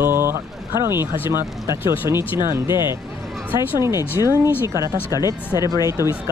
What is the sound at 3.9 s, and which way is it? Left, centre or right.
Speech, left.